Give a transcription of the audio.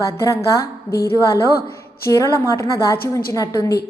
భద్రంగా బీరువాలో చీరల మాటున దాచి ఉంచినట్టుంది.